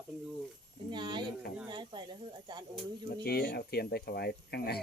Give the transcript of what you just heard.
เพิ่นอยู่ เพิ่นย้าย ครับ เพิ่นย้ายไปแล้วเฮ้ยอาจารย์องค์นึงอยู่ เมื่อกี้เอาเทียนไปถวายข้างใน